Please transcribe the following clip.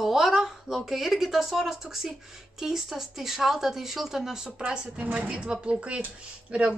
Oro, lauke irgi tas oras toksai keistas, tai šalta, tai šilta, nesuprasi, tai matyt, va plaukai reaguoja.